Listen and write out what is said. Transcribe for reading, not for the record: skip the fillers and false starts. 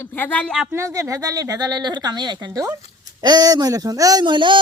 ভেজালি আপনিও যে ভেজালি ভেজালি লোহের কামেই হইতেন দূর। এই মহিলা শোন, এই মহিলা।